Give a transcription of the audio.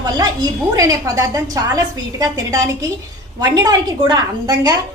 వల్ల ఈ బూరె అనే పదార్థం చాలా స్వీట్గా తినడానికి, వండడానికి కూడా అందంగా.